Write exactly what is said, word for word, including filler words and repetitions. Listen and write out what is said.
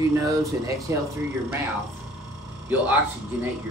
Your nose and exhale through your mouth. You'll oxygenate your